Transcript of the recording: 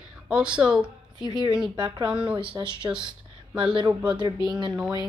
Also, if you hear any background noise, that's just my little brother being annoying.